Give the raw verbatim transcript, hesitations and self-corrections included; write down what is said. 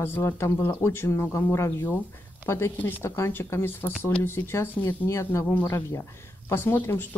Там было очень много муравьев под этими стаканчиками с фасолью. Сейчас нет ни одного муравья. Посмотрим, что